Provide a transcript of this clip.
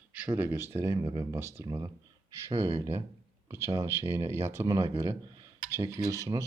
Şöyle göstereyim de ben bastırmadan. Şöyle bıçağın şeyine, yatımına göre çekiyorsunuz.